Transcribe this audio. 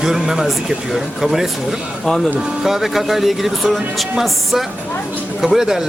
Görünmemezlik yapıyorum. Kabul etmiyorum. Anladım. KVKK ile ilgili bir sorun çıkmazsa kabul ederler.